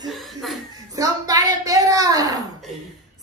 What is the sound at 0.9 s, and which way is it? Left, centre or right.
Speech, centre.